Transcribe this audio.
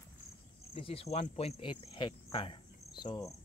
This is 1.8 hectare. So